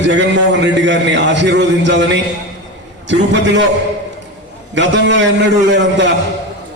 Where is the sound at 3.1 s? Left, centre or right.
Right.